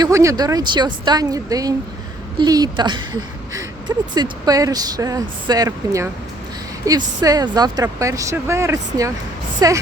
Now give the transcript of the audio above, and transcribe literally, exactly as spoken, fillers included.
Сьогодні, до речі, останній день літа, тридцять перше серпня. І все, завтра перше вересня. Все.